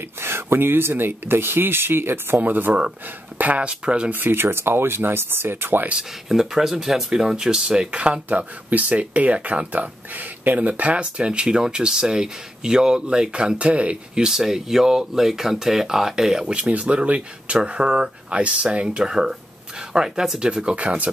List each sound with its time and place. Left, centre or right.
0.2 s speech: right
4.1 s speech: right
6.2 s speech: centre; by 13.9 s right
14.1 s speech: centre
16.4 s speech: right